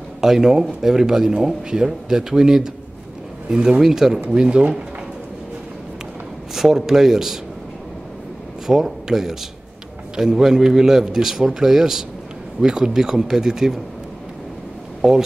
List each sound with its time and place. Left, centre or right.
0.2 s a man's voice: centre
4.3 s speech: centre
6.5 s a man's voice: centre
8.6 s a man's voice: centre
15.0 s speech: centre